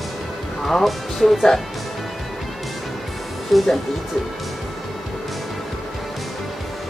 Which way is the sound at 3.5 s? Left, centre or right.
Centre.